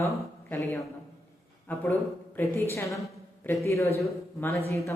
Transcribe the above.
కలిగి ఉందాం. అప్పుడు ప్రతి క్షణం, ప్రతిరోజు మన జీవితం.